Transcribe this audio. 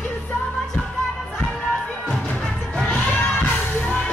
You so much, Hokkaido. I love you.